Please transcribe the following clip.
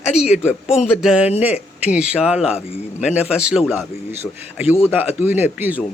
အဲ့ဒီအတွက်ပုံသဏ္ဌာန်နဲ့ထင်ရှားလာပြီ manifest လုပ်လာပြီဆိုအရိုးသားအသွေးနဲ့ပြည့်စုံ။